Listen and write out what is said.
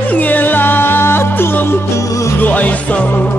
Nghe là tương tư gọi sầu.